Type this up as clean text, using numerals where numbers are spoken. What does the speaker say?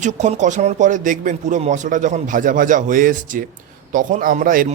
কিছুক্ষণ কষানোর পরে দেখবেন পুরো মশলাটা যখন ভাজা ভাজা হয়ে এসছে, তখন আমরা এর